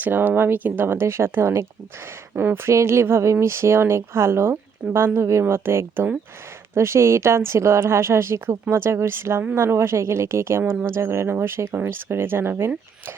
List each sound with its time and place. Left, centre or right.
0.0 s speech: right
2.3 s speech: right
2.6 s speech: right